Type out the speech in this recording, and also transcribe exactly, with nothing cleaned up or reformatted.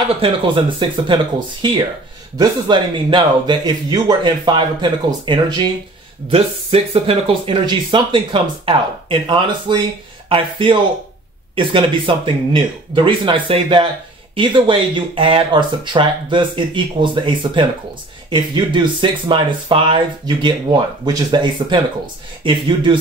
of Pentacles and the Six of Pentacles here, this is letting me know that if you were in Five of Pentacles energy, this Six of Pentacles energy, something comes out. And honestly, I feel it's gonna be something new. The reason I say that, either way you add or subtract this, it equals the Ace of Pentacles. If you do six minus five, you get one, which is the Ace of Pentacles. If you do